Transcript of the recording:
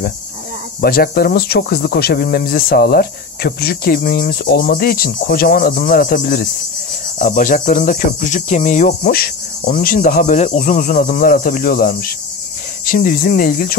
Evet. Bacaklarımız çok hızlı koşabilmemizi sağlar. Köprücük kemiğimiz olmadığı için kocaman adımlar atabiliriz. Bacaklarında köprücük kemiği yokmuş. Onun için daha böyle uzun uzun adımlar atabiliyorlarmış. Şimdi bizimle ilgili çok